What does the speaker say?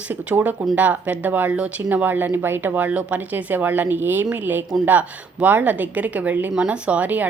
చూడకుండా పెద్దవాళ్ళు, చిన్నవాళ్ళని, బయట వాళ్ళు, పనిచేసే వాళ్ళని ఏమీ లేకుండా వాళ్ళ దగ్గరికి వెళ్ళి మనం సారీ.